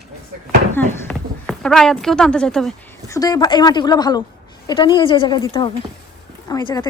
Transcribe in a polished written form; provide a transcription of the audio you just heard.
হ্যাঁ, তারপর আয়াতকেও তো আনতে যেতে হবে। শুধু এই মাটিগুলো ভালো, এটা নিয়ে যে জায়গায় দিতে হবে। আমি এই জায়গা থেকে।